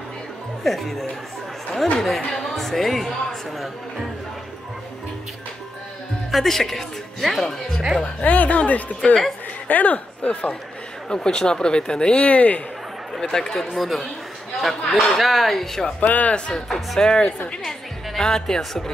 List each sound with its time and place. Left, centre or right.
0.7 s a man's voice: centre
6.3 s a man's voice: centre
8.2 s speech: left
11.1 s a man's voice: centre
13.1 s a man's voice: centre
16.1 s speech: left
16.3 s a man's voice: centre